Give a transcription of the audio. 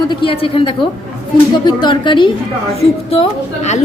মধ্যে কি আছে এখানে দেখো, ফুলকপির তরকারি, শুক্তো, আলু।